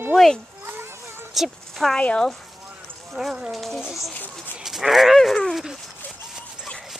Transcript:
Wood chip pile. Wherever it is.